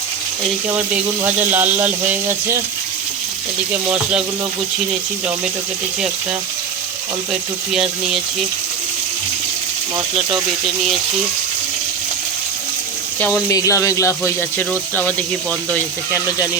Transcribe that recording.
এদিকে আমার বেগুন ভাজা লাল লাল হয়ে গেছে। এদিকে মশলাগুলো গুছিয়ে নিয়েছি, টমেটো কেটেছি একটা, অল্প একটু পেঁয়াজ নিয়েছি, মশলাটাও বেটে নিয়েছি। কেমন মেঘলা মেঘলা হয়ে যাচ্ছে, রোদটা আবার দেখি বন্ধ হয়ে যাচ্ছে, কেন জানি।